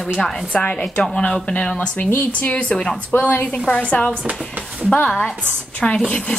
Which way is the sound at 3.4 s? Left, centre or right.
Left.